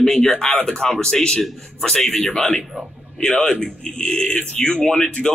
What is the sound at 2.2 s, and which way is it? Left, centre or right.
Speech, centre.